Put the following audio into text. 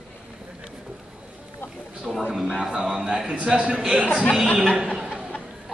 Still working the math out on that. Contestant 18.